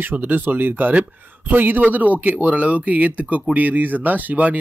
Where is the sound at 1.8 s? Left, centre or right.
Right.